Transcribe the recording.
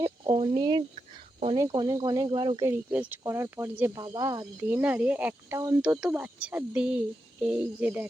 অনেক অনেক অনেক অনেকবার ওকে রিকোয়েস্ট করার পর যে বাবা দে না রে, একটা অন্তত বাচ্চা দে। এই যে দেখ।